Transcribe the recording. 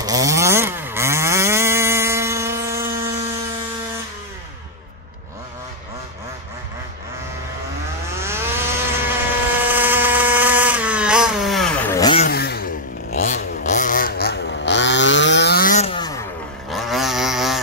(no speech)